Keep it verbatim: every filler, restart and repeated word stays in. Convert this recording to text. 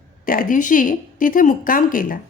त्या दिवशी तिथे मुक्काम केला.